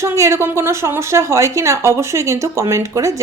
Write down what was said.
সঙ্গে এরকম কোনো সমস্যা হয় কি না অবশ্যই কিন্তু কমেন্ট করে।